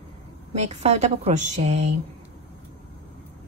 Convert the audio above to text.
Make 5 double crochet.